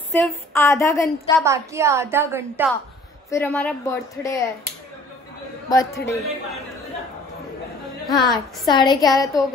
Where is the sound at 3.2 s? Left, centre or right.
Centre.